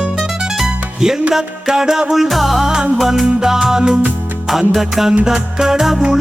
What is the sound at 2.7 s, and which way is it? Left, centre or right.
Music, centre.